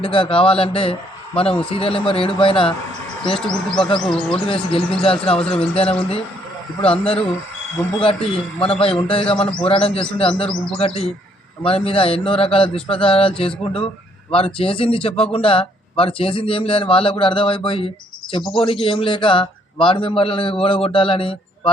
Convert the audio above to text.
కావాలంటే మనం serial number 7 పైన పేస్ట్ గుర్తు పక్కకు ఓటు వేసి గెలిపించాల్సిన అవసరం ఎంతైనా ఉంది. ఇప్పుడు అందరూ గుంపు కట్టి మనపై ఒంటరిగా మనం పోరాటం చేస్తుంటే అందరూ గుంపు కట్టి మన మీద ఎన్నో రకాల దుష్ప్రచారాలు చేసుకుంటూ వారు చేసింది చెప్పకుండా వారు చేసింది ఏం లేదని వాళ్ళకు కూడా అర్థమైపోయి చెప్పుకోనికి ఏం లేక వార్డు మెంబర్లను ఓడగొట్టాలని.